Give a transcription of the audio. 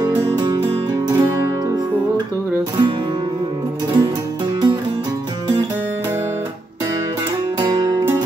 Tu fotografía.